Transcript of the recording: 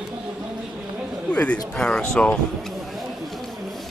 With its parasol.